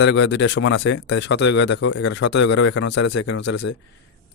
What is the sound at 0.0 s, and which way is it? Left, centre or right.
A man's voice, left.